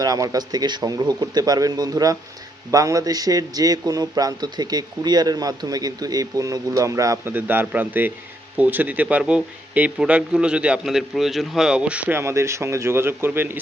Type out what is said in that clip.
আমার কাছ থেকে সংগ্রহ করতে পারবেন বন্ধুরা। বাংলাদেশের যে কোনো প্রান্ত থেকে কুরিয়ারের মাধ্যমে কিন্তু এই পণ্যগুলো আমরা আপনাদের দ্বার প্রান্তে পৌঁছে দিতে পারবো। এই প্রোডাক্টগুলো যদি আপনাদের প্রয়োজন হয় অবশ্যই আমাদের সঙ্গে যোগাযোগ করবেন।